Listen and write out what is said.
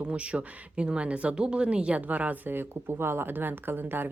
Тому що він у мене задублений. Я два рази купувала адвент-календар.